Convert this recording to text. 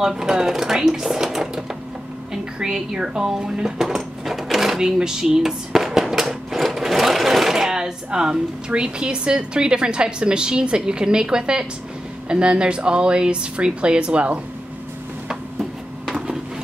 Of the cranks and create your own weaving machines. The booklet has three different types of machines that you can make with it, and then there's always free play as well.